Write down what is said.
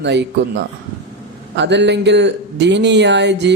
നയിക്കുന്ന, അതല്ലെങ്കിൽ ദീനിയായ.